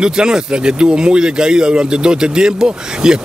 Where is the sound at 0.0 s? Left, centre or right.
Centre.